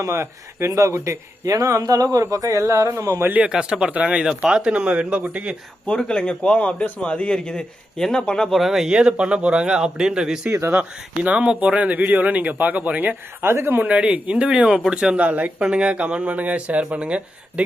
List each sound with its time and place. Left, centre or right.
0.1 s speech: right
0.9 s speech: right
1.5 s speech: right
2.3 s a sound: right
2.8 s speech: right
3.4 s speech: centre
5.8 s a man's voice: centre
8.5 s speech: centre
10.8 s speech: right
13.4 s speech: right
13.8 s speech: centre